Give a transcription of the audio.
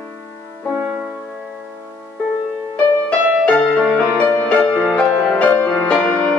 (no speech)